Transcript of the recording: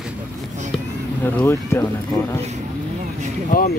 রোদটা অনেক।